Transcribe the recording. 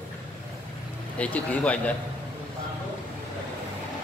Đây chữ ký của anh đây.